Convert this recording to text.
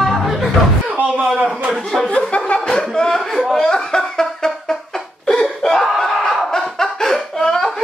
Oh no, no, I'm not even joking.